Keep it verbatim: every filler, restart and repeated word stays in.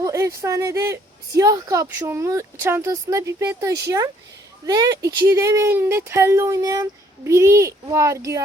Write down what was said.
O efsanede siyah kapşonlu, çantasında pipet taşıyan ve ikide bir elinde telle oynayan biri vardı.